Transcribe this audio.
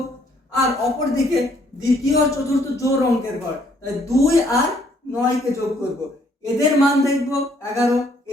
আর অপরদিকে দ্বিতীয় আর চতুর্থ জোড় অঙ্কের ঘর, তাই 2 আর 9কে যোগ করব, এদের মান দেখব 11।